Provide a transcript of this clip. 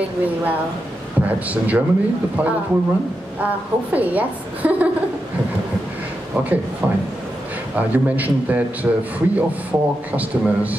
Really well. Perhaps in Germany the pilot will run? Hopefully, yes. Okay, fine. You mentioned that 3 of 4 customers